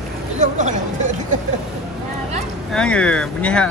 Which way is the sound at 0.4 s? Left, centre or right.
Right.